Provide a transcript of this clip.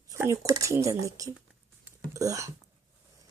손이 코팅된 느낌? 으아.